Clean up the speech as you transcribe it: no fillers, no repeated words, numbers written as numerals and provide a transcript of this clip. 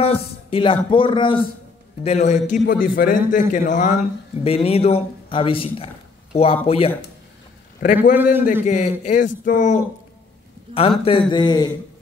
Y las porras de los equipos diferentes que nos han venido a visitar o a apoyar. Recuerden de que esto, antes de